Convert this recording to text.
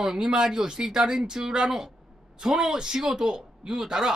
見回りをしていた連中らのその仕事を言うたら。